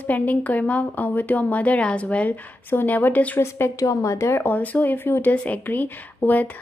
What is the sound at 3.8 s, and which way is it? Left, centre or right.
Speech, left.